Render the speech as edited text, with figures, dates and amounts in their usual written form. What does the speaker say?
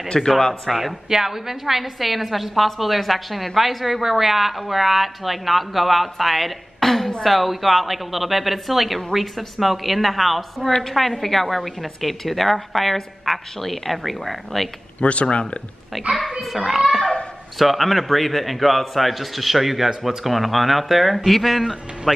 To go outside. Yeah, we've been trying to stay in as much as possible. There's actually an advisory where we're at to like not go outside. So we go out like a little bit, but it's still like it reeks of smoke in the house. We're trying to figure out where we can escape to. There are fires actually everywhere. Like we're surrounded. Like surrounded. So I'm gonna brave it and go outside just to show you guys what's going on out there. Even like